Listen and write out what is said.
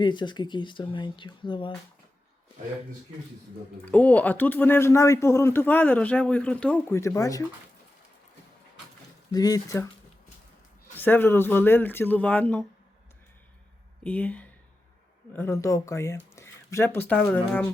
Дивіться, скільки інструментів завал. А я книжки всі сюди привіз. О, а тут вони вже навіть погрунтували рожевою ґрунтовкою, ти бачив? Дивіться. Все вже розвалили цілу ванну. І ґрунтовка є. Вже поставили нам.